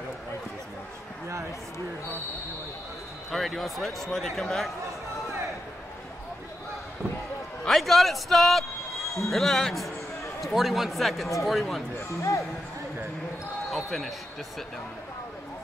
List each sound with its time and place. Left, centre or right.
3.3 s speech: centre
7.6 s a sound: centre
9.3 s speech: centre
12.2 s speech: left
13.7 s basketball bounce: centre